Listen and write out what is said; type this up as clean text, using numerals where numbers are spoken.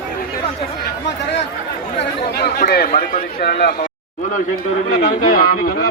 ఇప్పుడే మరికొద్ది క్షణాల్లో బోలో శంకరుని.